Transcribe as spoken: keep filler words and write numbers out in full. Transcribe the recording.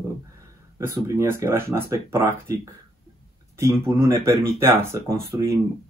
Subliniez că era și un aspect practic. Timpul nu ne permitea să construim.